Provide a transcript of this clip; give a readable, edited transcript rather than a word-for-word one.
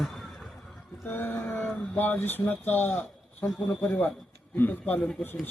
तिथं बाळाजी विश्वनाथचा संपूर्ण परिवार तिथंच पालन पोषण.